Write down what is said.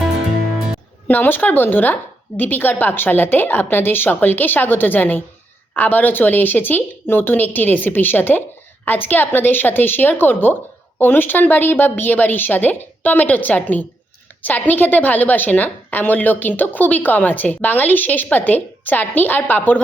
নমস্কার বন্ধুরা, দীপিকার পাকশালাতে আপনাদের সকলকে স্বাগত জানাই। আবারও চলে এসেছি নতুন একটি রেসিপির সাথে। আজকে আপনাদের সাথে শেয়ার করব অনুষ্ঠান বাড়ি বা বিয়ে বাড়ির স্বাদে টমেটোর চাটনি। চাটনি খেতে ভালোবাসে না এমন লোক কিন্তু খুবই কম আছে। বাঙালির শেষ পাতে চাটনি আর পাঁপড়।